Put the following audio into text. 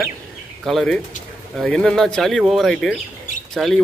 Colour. என்னென்னா சளி over ஆகிட்டு, சளி.